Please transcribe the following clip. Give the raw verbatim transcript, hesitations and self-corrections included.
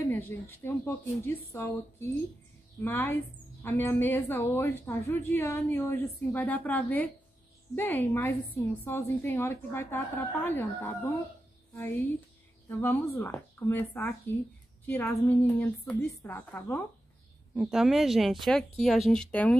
Minha gente, tem um pouquinho de sol aqui, mas a minha mesa hoje tá judiando e hoje, assim, vai dar pra ver bem, mas, assim, o solzinho tem hora que vai tá atrapalhando, tá bom? Aí, então vamos lá, começar aqui, tirar as menininhas do substrato, tá bom? Então, minha gente, aqui a gente tem um